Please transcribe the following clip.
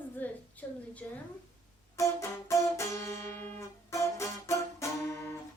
Hızlı çalacağım.